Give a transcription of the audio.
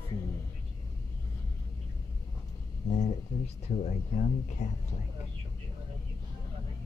See. Letters to a Young Catholic.